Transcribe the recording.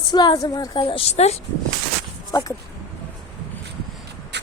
Lazım arkadaşlar. Bakın.